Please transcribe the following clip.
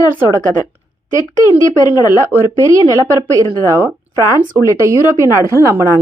பேரரசோட கதை. தெற்கு இந்திய பெருங்கடல்ல ஒரு பெரிய நிலப்பரப்பு இருந்ததாகவும் பிரான்ஸ் உள்ளிட்ட யூரோப்பிய நாடுகள் நம்பினாங்க.